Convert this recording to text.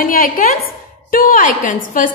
Many icons? Two icons. First